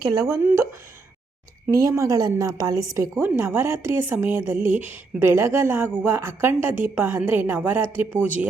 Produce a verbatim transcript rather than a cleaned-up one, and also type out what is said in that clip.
ಕೆಲವೊಂದು ನಿಯಮಗಳನ್ನು ಪಾಲಿಸಬೇಕು. ನವರಾತ್ರಿಯ ಸಮಯದಲ್ಲಿ ಬೆಳಗಲಾಗುವ ಅಖಂಡ ದೀಪ ಅಂದರೆ ನವರಾತ್ರಿ ಪೂಜೆಯ.